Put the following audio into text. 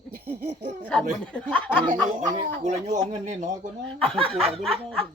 กูเลยโยเอาเงินนี่น้อยกว่านะ กูเอาไปเลยเนาะ